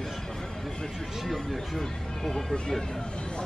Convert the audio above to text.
Nëse që qiell një që kokën përpjetë.